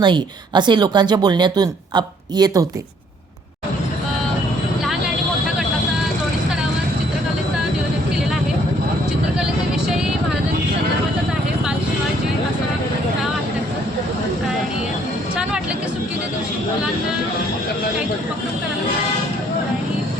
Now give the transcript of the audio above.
नाही असे लोकांच्या बोलण्यातून येत होते. लहान आणि मोठ्या गटाचा दोन्ही स्तरावर चित्रकलेचं नियोजन केलेलं आहे. चित्रकलेचा विषय महाराजांच्या संदर्भातच आहे. बाल शिवाजी असं नाव आहे त्याचं. आणि छान वाटलं की सुट्टीच्या दिवशी मुलांना काहीतरी उपक्रम करायला मिळाला आणि.